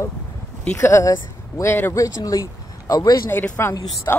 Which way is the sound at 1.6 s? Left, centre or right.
Left.